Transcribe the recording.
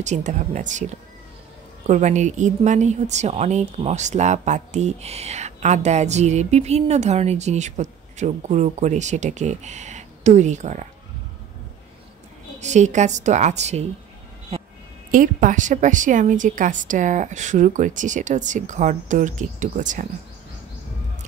চিন্তাভাবনা ছিল। কোরবানির ঈদ মানেই হচ্ছে অনেক মশলা পাতি, আদা, জিরে, বিভিন্ন ধরনের জিনিসপত্র গুঁড়ো করে সেটাকে তৈরি করা, সেই কাজ তো আছেই। এর পাশাপাশি আমি যে কাজটা শুরু করেছি সেটা হচ্ছে ঘরদোরকে একটু গোছানো।